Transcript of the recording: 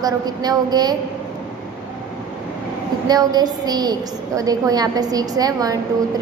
करो, कितने हो गए? कितने हो गए? 6। तो देखो यहाँ पे 6 है, 1 2 3।